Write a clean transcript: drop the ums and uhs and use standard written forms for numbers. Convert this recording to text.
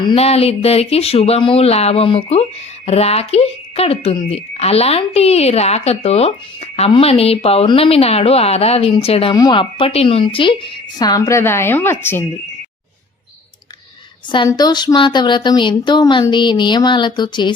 అన్నాలిద్దరికీ శుభము లాభముకు రాఖీ కడుతుంది. అలాంటి రాకతో అమ్మని పౌర్ణమి నాడు ఆరాధించడము అప్పటి నుంచి సాంప్రదాయం వచ్చింది. సంతోష్ మాత వ్రతం ఎంతోమంది నియమాలతో.